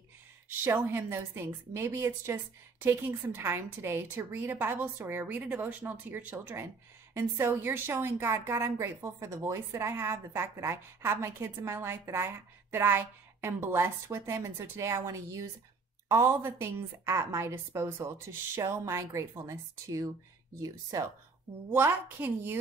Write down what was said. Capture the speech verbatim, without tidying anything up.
Show him those things. Maybe it's just taking some time today to read a Bible story or read a devotional to your children. And so you're showing God, God, I'm grateful for the voice that I have, the fact that I have my kids in my life, that I that I am blessed with them. And so today I want to use all the things at my disposal to show my gratefulness to you. So what can you